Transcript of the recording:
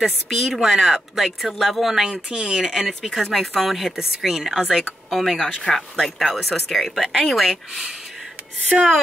The speed went up like to level 19, and it's because my phone hit the screen. I was like, oh my gosh, crap. Like, that was so scary. But anyway, so